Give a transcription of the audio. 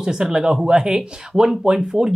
Processor लगा हुआ है, 1.4।